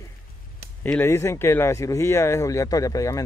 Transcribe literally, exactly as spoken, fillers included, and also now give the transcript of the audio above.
Y le dicen que la cirugía es obligatoria prácticamente.